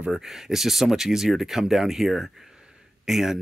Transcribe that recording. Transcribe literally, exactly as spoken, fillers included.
It's just so much easier to come down here and